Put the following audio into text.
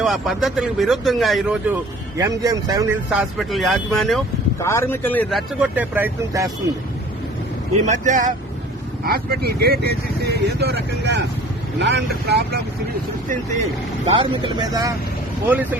ఆ పద్ధతులకు విరుద్ధంగా ఈరోజు MGM seven hills hospital యాజమాన్యం కార్మికుల్ని రెచ్చగొట్టే ప్రయత్నం చేస్తుంది. ఈ మధ్య హాస్పిటల్ గేట్ వేసేసి ఏదో రకంగా law and problem సృష్టించి కార్మికుల మీద పోలీసులు.